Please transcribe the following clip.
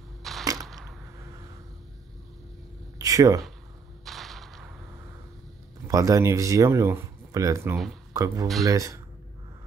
Чё? Попадание в землю, блядь, ну, как бы, блядь.